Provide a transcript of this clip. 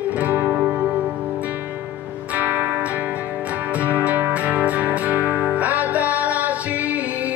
新しい。